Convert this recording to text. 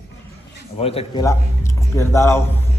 Wojtek wpierdalał.